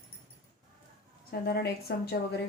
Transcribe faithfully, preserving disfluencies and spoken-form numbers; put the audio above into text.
साधारण एक चमचा वगैरे.